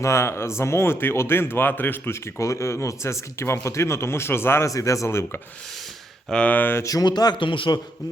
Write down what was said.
Замовити 1, 2, 3 штучки, коли, ну, це скільки вам потрібно, тому що зараз іде заливка. Чому так? Тому що